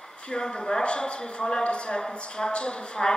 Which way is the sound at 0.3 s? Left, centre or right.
Left.